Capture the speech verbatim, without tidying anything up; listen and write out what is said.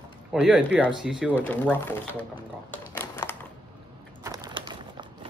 我因為都有少少嗰種 Ruffles 嘅感覺。